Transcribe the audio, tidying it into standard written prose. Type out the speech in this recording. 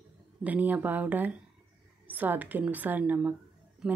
धनिया पाउडर, स्वाद के अनुसार नमक।